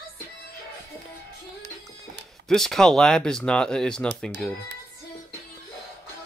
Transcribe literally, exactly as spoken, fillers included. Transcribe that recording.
This collab is not is nothing good.